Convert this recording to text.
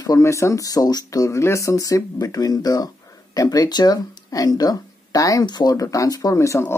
Transformation shows the relationship between the temperature and the time for the transformation.